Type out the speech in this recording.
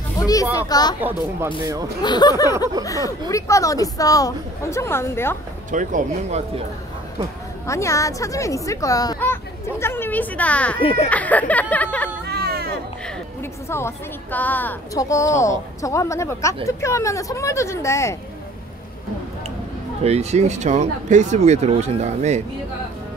어디 있을까? 과 너무 많네요. 우리 과 어딨어? 엄청 많은데요? 저희 과 없는 것 같아요. 아니야, 찾으면 있을 거야. 어? 팀장님이시다. 우리 부서 왔으니까 저거 한번 해볼까? 네. 투표하면 선물도 준대. 저희 시흥시청 페이스북에 들어오신 다음에.